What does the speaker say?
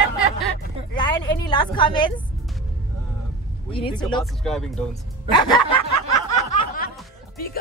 Ryan, any last comments? You need to look. Subscribing, don't.